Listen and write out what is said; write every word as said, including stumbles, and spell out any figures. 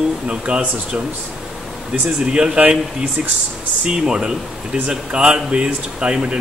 Navkar Systems. This is real-time T six C model. It is a card-based time attendance.